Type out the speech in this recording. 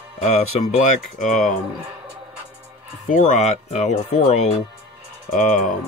Some black 4-aught or 4-0.